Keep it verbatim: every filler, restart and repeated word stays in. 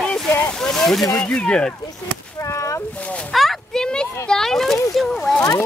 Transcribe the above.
Is it? What is What did, what'd you get? This is from Optimus Dinosaur.